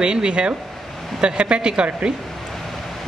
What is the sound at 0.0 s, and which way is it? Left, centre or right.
Speech, right.